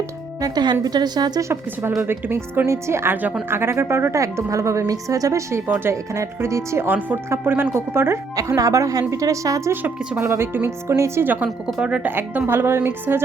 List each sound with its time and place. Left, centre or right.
0.4 s a woman's voice: right
1.4 s speech: right
2.0 s speech: right
2.6 s a woman's voice: right
5.6 s speech: right
5.9 s a woman's voice: right
6.8 s speech: right
8.4 s a woman's voice: right
9.8 s speech: right
11.2 s speech: right
11.8 s speech: centre
12.0 s speech: right